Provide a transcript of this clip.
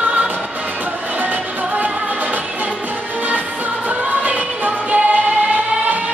벌 받을 거야. 이젠 끝났어 도미노 게임.